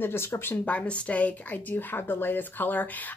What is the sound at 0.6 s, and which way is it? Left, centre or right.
Speech, centre.